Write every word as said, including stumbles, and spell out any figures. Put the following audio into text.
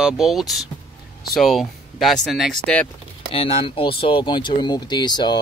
Bolts. So that's the next step. And I'm also going to remove these uh,